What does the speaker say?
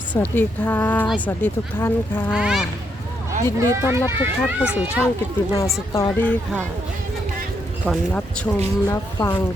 สวัสดีค่ะ สวัสดีทุกท่านค่ะ ยินดีต้อนรับทุกท่านเข้าสู่ช่องกิตติมาสตอรี่ค่ะ ก่อนรับชมรับฟัง